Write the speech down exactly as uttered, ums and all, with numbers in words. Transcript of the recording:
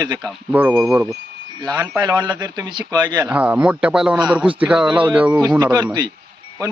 त्याचं काम. बरोबर बरोबर. लहान पैलवानला जर तुम्ही शिकवाय गेला, हा, मोठ्या पैलवानावर कुस्ती का लावली होणार नाही. कुस्ती करतोय. पण.